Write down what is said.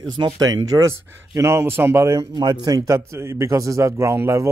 It's not dangerous. Somebody might think that because it's at ground level.